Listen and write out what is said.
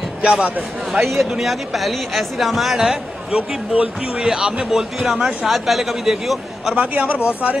क्या बात है भाई, ये दुनिया की पहली ऐसी रामायण है जो कि बोलती हुई है। आपने बोलती हुई रामायण शायद पहले कभी देखी हो। और बाकी यहाँ पर बहुत सारे